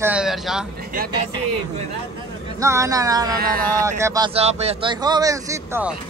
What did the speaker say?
De ver ya. Ya casi. No, no, no, no, no, no. ¿Qué pasó? Pues yo estoy jovencito.